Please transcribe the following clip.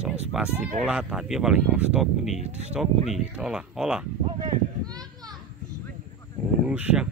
Só os passos de bola já tá, viu, Valeu? Uns toques bonitos, olha lá, olha lá. Puxa.